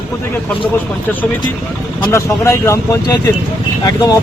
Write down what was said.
পক্ষ থেকে খণ্ডঘোষ পঞ্চায়েত সমিতি, আমরা সগড়াই গ্রাম পঞ্চায়েতের একদম।